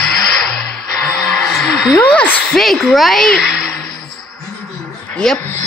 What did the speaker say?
You know that's fake, right? Yep.